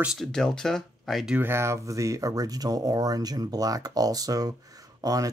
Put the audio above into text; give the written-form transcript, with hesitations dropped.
First Delta, I do have the original orange and black also on.